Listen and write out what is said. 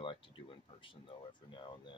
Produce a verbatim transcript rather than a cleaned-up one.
I like to do in person, though, every now and then.